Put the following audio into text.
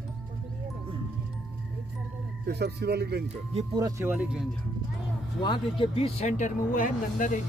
ये सब शिवालिक रेंज का, ये पूरा शिवालिक रेंज है। वहाँ देखिए बीच सेंटर में वो है नंदा देवी।